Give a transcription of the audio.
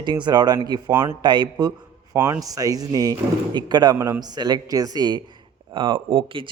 Settings రావడానికి font type, font సైజ్ని ఇక్కడ మనం సెలెక్ట్ చేసి ఓకే.